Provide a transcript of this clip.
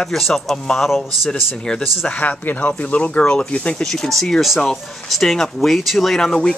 Have yourself a model citizen here. This is a happy and healthy little girl. If you think that you can see yourself staying up way too late on the weekend,